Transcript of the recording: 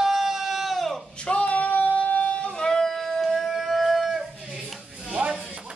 Troller! What?